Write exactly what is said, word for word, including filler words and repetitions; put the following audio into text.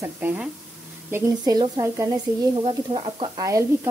सकते हैं, लेकिन सेलो फ्राई करने से ये होगा कि थोड़ा आपका ऑयल भी कम।